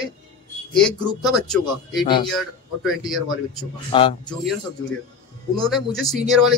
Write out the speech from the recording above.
एक ग्रुप था बच्चों का, 18 ईयर और 20 ईयर वाले बच्चों का, जूनियर सब जूनियर। उन्होंने मुझे सीनियर वाले।